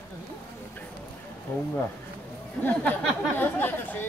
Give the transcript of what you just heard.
Hunger.